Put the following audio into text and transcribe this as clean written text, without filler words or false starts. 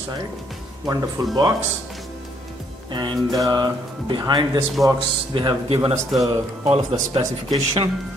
Side, wonderful box, and behind this box they have given us all of the specification.